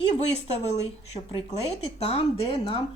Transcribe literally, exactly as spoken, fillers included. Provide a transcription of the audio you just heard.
І виставили, щоб приклеїти там, де нам.